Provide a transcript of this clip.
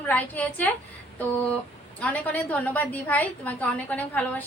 Right হয়েছে। তো অনেক অনেক ধন্যবাদ দি ভাই, তোমাকে অনেক অনেক ভালোবাসা।